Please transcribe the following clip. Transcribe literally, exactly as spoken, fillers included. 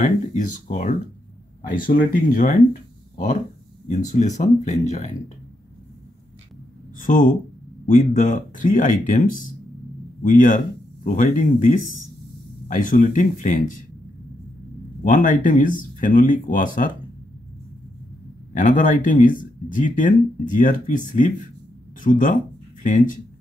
Is called isolating joint or insulation flange joint. So with the three items we are providing this isolating flange. One item is phenolic washer, another item is G ten G R P sleeve through the flange.